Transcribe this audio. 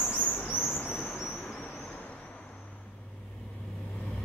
(no speech)